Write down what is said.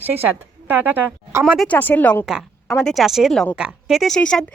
সেই স্বাদ। টাটা। আমাদের চাষের লঙ্কা, আমাদের চাষের লঙ্কা খেতে সেই স্বাদ।